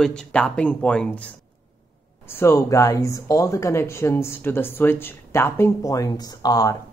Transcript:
Switch tapping points. So guys, all the connections to the switch tapping points are